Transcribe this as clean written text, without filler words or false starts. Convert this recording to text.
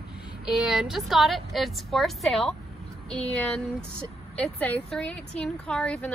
And just got it. It's for sale, and it's a 318 car, even